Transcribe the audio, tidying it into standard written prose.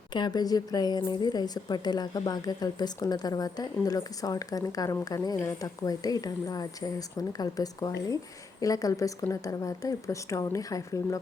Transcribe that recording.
Cabbage fry అనేది rice పట్టేలాగా బాగా కలిపేసుకున్న తర్వాత ఇందులోకి సాల్ట్ కానీ కారం కానీ ఏదైనా తక్కువ అయితే ఈ టైంలో యాడ్ చేసుకొని కలిపేసుకోవాలి. ఇలా కలిపేసుకున్న తర్వాత ఇప్పుడు స్టవ్ని హై ఫ్లేమ్లో.